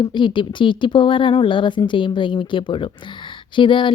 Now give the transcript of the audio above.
ചീറ്റി പോവാറാണ് ഉള്ളത് റെസിൻ ചെയ്യുമ്പോഴേക്കും മിക്കപ്പോഴും. പക്ഷേ ഇത്.